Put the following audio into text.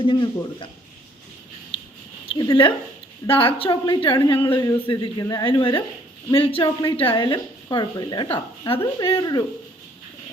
കുഞ്ഞുങ്ങൾക്ക് കൊടുക്കാം. ഇതിൽ ഡാർക്ക് ചോക്ലേറ്റ് ആണ് ഞങ്ങൾ യൂസ് ചെയ്തിരിക്കുന്നത്. അതിന് പകരം മിൽക്ക് ചോക്ലേറ്റ് ആയാലും കുഴപ്പമില്ല കേട്ടോ. അത് വേറൊരു.